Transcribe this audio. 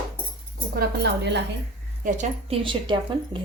Cooker आपण लावलेला आहे, याच्या 3 शिट्ट्या आपण.